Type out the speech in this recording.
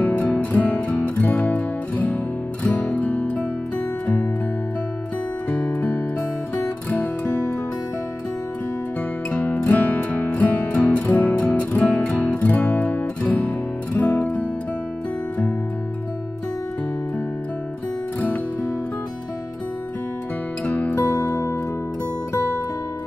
(no speech)